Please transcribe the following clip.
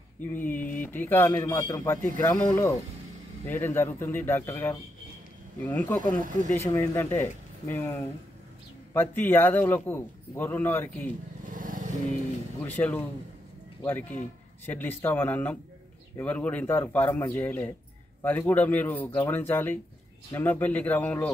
ఇవి టీకా అనేది మాత్రం ప్రతి గ్రామంలో వేయడం జరుగుతుంది డాక్టర్ గారు. ఇంకొక ముఖ్య ఉద్దేశం ఏంటంటే మేము ప్రతి యాదవులకు గొర్రెన్న వారికి ఈ గుడిసెలు వారికి షెడ్లు ఇస్తామని అన్నాం. ఎవరు కూడా ఇంతవరకు ప్రారంభం చేయలే. అది కూడా మీరు గమనించాలి. నిమ్మపల్లి గ్రామంలో.